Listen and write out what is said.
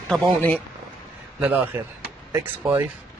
تابعوني للآخر. X5.